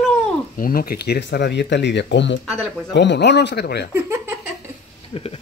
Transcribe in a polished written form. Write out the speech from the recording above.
Uno que quiere estar a dieta, Lidia, ¿cómo? Ándale pues. ¿Cómo? No, no, sácate por allá.